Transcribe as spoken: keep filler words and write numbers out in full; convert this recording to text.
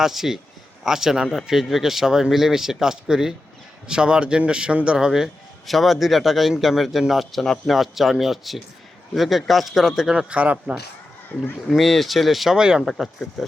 আছি, আসেন আমরা ফেসবুকে সবাই মিলেমিশে কাজ করি, সবার জন্য সুন্দর হবে। সবাই দুইটা টাকা ইনকামের জন্য আসছেন, আপনি আসছে আমি আসছি। ফেসবুকে কাজ করাতে কোনো খারাপ না, মেয়ে ছেলে সবাই আমরা কাজ করতে।